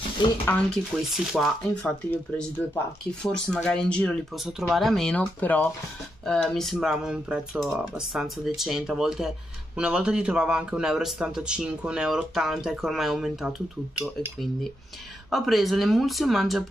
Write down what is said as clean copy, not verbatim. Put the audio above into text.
E anche questi qua, infatti li ho presi due pacchi, forse magari in giro li posso trovare a meno, però mi sembrava un prezzo abbastanza decente. A volte, una volta li trovavo anche 1,75 euro, 1,80 euro, ecco, ormai è aumentato tutto e quindi ho preso l'emulsion mangia.